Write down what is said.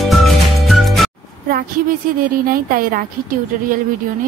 ରାଖୀ ବେଶୀ ଦେରି ନାଇଁ, তাই রাখি ଟ୍ୟୁଟୋରିଆଲ ଭିଡ଼ିଓ ନେଇ।